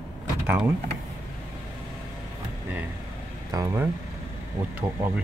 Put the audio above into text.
Down. 네, 다음은 auto up을.